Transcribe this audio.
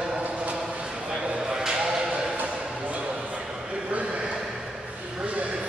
Good ring man. Good ring man.